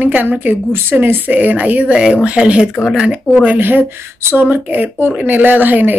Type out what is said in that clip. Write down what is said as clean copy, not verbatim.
Ninkan markay guursanaysa ayada waxay lahayd gabadhan uuray lahayd. Soo marka uur inay leedahayna.